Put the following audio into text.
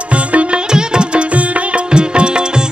(no speech)